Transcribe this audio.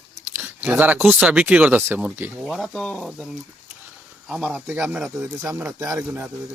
যারা খুচরা বিক্রি করতেছে মুরগি, ওরা তো ধরুন আমার হাত থেকে আপনার হাতে যেতেছে, আপনার হাতে আরেকজনের হাতে যেতেছে।